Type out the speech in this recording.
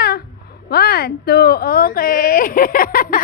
1, 2, okay.